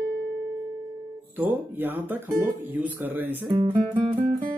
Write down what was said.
तो यहां तक हम लोग यूज कर रहे हैं इसे।